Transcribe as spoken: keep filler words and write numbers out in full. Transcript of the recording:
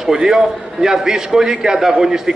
Σχολείο, μια δύσκολη και ανταγωνιστική.